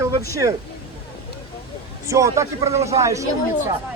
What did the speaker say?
Вообще. Все, так и продолжаешь, умница.